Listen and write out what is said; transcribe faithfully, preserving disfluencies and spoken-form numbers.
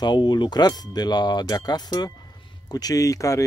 Sau lucrați de la, de acasă cu cei care